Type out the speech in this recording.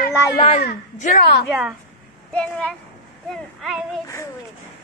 Lion. Giraffe. Yeah. Then I will do it.